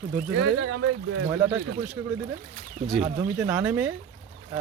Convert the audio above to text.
একটু ধৈর্য ধরে ময়লাটা একটু পরিষ্কার করে দিবেন। জি। আর জমিতে না নেমে।